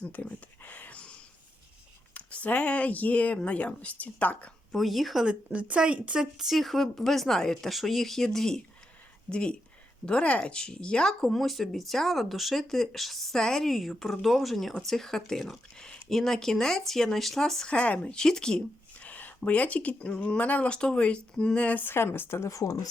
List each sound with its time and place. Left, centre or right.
0.0 s a sound: left
2.1 s speech: left
4.7 s speech: centre
5.2 s speech: centre
6.4 s speech: centre
17.7 s speech: left
18.2 s speech: centre
18.9 s a sound: left
19.4 s speech: left
21.8 s a woman's voice: left
22.4 s speech: left